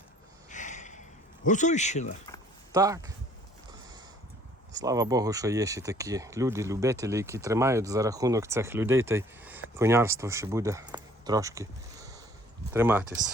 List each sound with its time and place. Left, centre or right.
0.5 s a sound: left
1.5 s speech: left
2.7 s speech: centre
4.7 s speech: centre